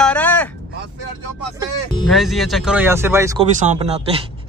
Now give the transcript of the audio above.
आ रहा है। गाइस ये चेक करो यासिर भाई, इसको भी सांप बनाते हैं।